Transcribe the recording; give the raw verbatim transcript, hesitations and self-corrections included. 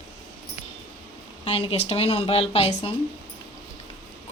ఆయనకి ఇష్టమైన ఉండ్రాల పాయసం.